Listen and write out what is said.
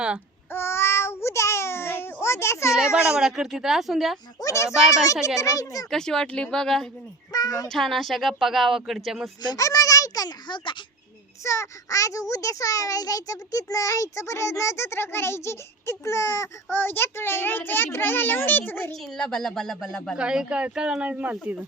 उद्या उद्या ती लय बडाबडा करते तर असून द्या. बाय बाय सगळ्यांना. कशी वाटली बघा, छान अशा गप्पा गावाकडच्या मस्त. माझं ऐका ना, हो का? आज उद्या सोयाला जायचं, तिथनं राहायचं, परत न जत्रा करायची, तिथनं यात्रेला राहायचं, यात्रा झाल्यावर यायचं घरी. लबा लबा लबा लबा. काय काय कळा नाही मला तिथं.